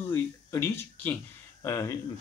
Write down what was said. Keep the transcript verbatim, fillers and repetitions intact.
अड़िच कह।